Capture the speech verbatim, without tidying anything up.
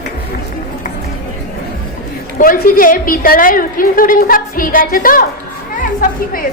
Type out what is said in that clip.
বলছি যে বিদ্যালয়ের রুটিন ফুটিন সব ঠিক আছে তো? হ্যাঁ, সব ঠিক হয়ে গেছে।